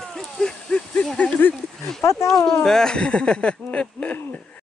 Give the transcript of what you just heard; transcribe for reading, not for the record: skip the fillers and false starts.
Patawa.